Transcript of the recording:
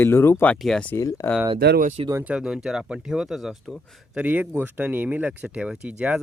वेलरू पाठी असेल, दरवर्षी दोन चार दोन चार आपण ठेवतच असतो. तर एक गोष्ट नेहमी लक्षात ठेवायची, ज्या.